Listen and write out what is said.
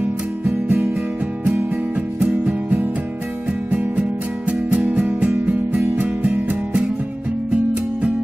(no speech)